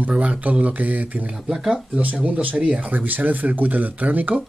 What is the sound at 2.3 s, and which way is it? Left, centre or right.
Speech, right.